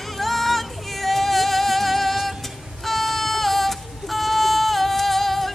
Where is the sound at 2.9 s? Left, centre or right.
Centre.